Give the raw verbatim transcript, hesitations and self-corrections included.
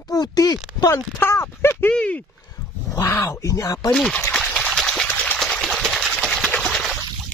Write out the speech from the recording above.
Putih, mantap. Wow, ini apa nih?